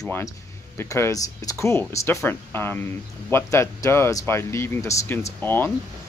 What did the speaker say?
Wines because it's cool, it's different. What that does by leaving the skins on,